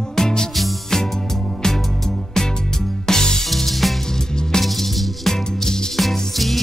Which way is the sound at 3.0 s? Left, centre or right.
Left.